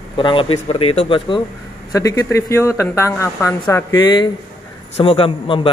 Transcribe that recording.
Kurang lebih seperti itu bosku. Sedikit review tentang Avanza G. Semoga membantu.